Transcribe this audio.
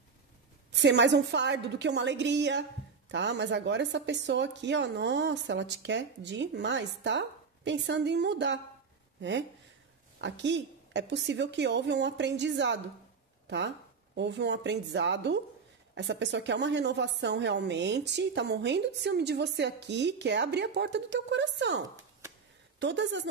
Ser mais um fardo do que uma alegria, tá? Mas agora essa pessoa aqui, ó, nossa, ela te quer demais, tá? Pensando em mudar, né? Aqui é possível que houve um aprendizado, tá? Houve um aprendizado. Essa pessoa quer uma renovação realmente, tá morrendo de ciúme de você aqui, quer abrir a porta do teu coração. Todas as